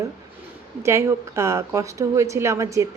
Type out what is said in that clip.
যাই হোক, কষ্ট হয়েছিল আমার যেতে।